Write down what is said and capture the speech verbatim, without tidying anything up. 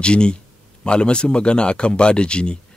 Jini, malamai sun magana akan ba da jini.